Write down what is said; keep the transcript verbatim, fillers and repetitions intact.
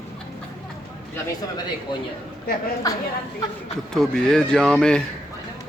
Y a mí esto me parece de coña. Kutubiyye Camii.